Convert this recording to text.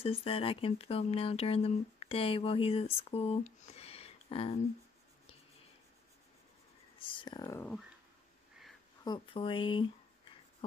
Is that I can film now during the day while he's at school. So hopefully.